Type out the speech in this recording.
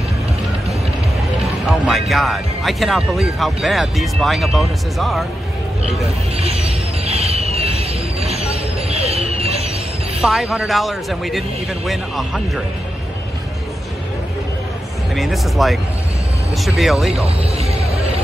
Oh my God. I cannot believe how bad these buying a bonuses are. How you doing? $500 and we didn't even win 100. I mean, this is like, this should be illegal.